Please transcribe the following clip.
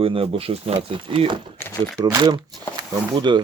Або 16, і без проблем вам буде.